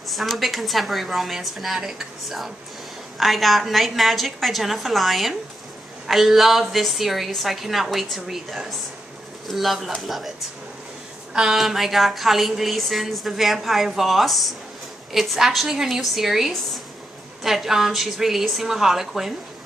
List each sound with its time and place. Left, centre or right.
0.1 s a woman's voice: centre
11.3 s a woman's voice: centre